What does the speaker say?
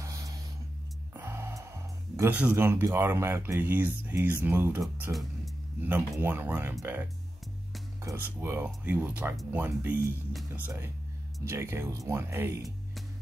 Gus is going to be automatically, he's moved up to number 1 running back. Because, well, he was like 1B, you can say. JK was 1A.